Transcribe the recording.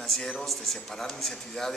Financieros, de separar mis entidades.